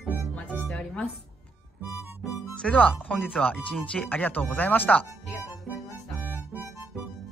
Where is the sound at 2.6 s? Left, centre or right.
Centre.